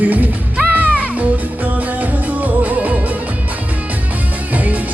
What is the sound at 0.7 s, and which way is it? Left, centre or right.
Music, right.